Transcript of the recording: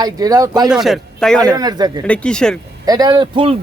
এটা কোন দেশের? তাইওয়ানের। জ্যাকেট। এটা কিসের? এটা ফুল।